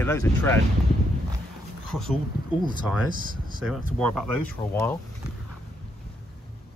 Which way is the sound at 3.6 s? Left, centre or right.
Centre.